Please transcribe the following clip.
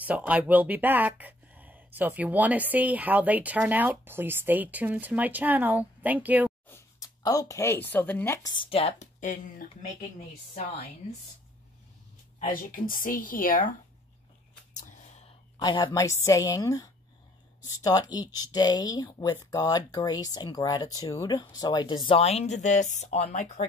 So I will be back. So if you want to see how they turn out, please stay tuned to my channel. Thank you. Okay, so the next step in making these signs, as you can see here, I have my saying, start each day with God, grace, and gratitude. So I designed this on my Cricut.